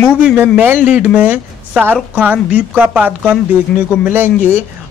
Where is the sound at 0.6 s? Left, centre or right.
Right.